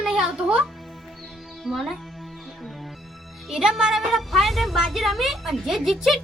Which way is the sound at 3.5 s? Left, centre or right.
Centre.